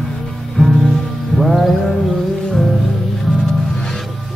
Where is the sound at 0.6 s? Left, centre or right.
Left.